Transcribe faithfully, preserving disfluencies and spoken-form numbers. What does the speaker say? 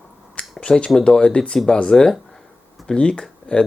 Przejdźmy do edycji bazy. Plik.